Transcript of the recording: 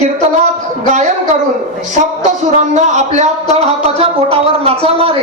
कीर्तनात गायन करून सप्तसुरांना आपल्या तळहाताच्या बोटावर नाचवणारे.